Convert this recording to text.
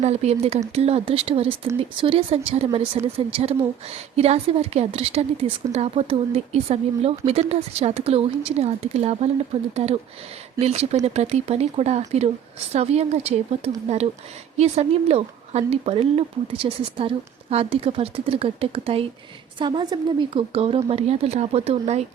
48 గంటల్లో అదృష్టం వరిస్తుంది. సూర్య సంచారం మరియు శని సంచారము ఈ రాశి వారికి అదృష్టాన్ని తీసుకుని రాబోతూ ఉంది. ఈ సమయంలో మిథున రాశి జాతకులు ఊహించిన ఆర్థిక లాభాలను పొందుతారు. నిలిచిపోయిన ప్రతి పని కూడా వీరు శ్రవ్యంగా చేయబోతూ ఉన్నారు. ఈ సమయంలో అన్ని పనులను పూర్తి చేసిస్తారు. ఆర్థిక పరిస్థితులు గట్టెక్కుతాయి. సమాజంలో మీకు గౌరవ మర్యాదలు రాబోతూ ఉన్నాయి.